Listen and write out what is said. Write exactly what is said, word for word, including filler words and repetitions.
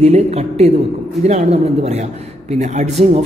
Cut ചെയ്ത് വെക്കും. ഇതിനാണ് നമ്മൾ എന്ത് പറയുക, പിന്നെ അഡ്ജിങ് ഓഫ്.